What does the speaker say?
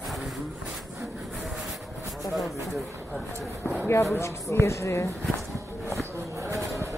Пожалуйста. Яблочки свежие.